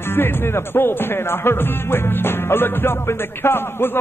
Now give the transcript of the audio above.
Sitting in a bullpen, I heard a switch. I looked up and the cop was a